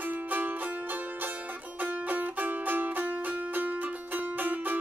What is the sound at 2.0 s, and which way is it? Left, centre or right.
Music, right.